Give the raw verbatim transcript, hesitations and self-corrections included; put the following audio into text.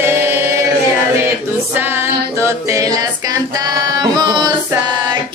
El día de tu santo te las cantamos aquí.